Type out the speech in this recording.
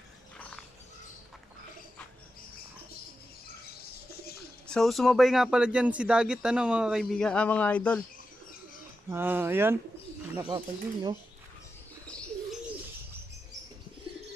So sumabay nga pala dyan si Dagit, ano mga kaibigan, mga idol. Ayan, napapansin nyo.